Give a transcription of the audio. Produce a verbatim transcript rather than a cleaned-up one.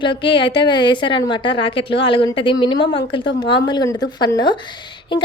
లోకి అయితే వేసారనమాట రాకెట్లు. అలాగుంటది మినిమం అంకుల్తో మామూలుగా ఉండదు ఫన్. ఇంకా.